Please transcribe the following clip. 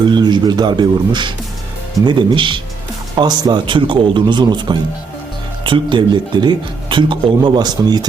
Öldürücü bir darbe vurmuş. Ne demiş? Asla Türk olduğunuzu unutmayın. Türk devletleri Türk olma vasfını yitirmiş.